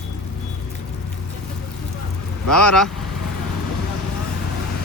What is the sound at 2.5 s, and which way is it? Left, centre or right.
Speech, centre.